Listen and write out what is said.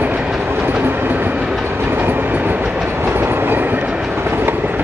(no speech)